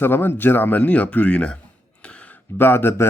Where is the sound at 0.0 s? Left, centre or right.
Left.